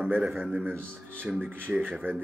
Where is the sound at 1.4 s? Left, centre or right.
Right.